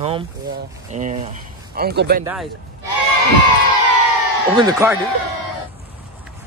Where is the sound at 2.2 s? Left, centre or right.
Centre.